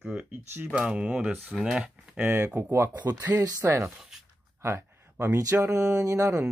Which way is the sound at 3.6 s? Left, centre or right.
Right.